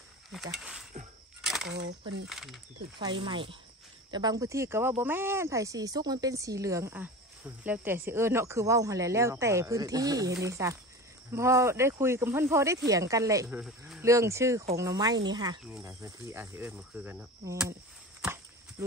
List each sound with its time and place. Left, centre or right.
0.3 s speech: centre
1.4 s coin: centre
1.7 s speech: right
2.2 s speech: centre
3.0 s speech: centre
18.2 s a sound: centre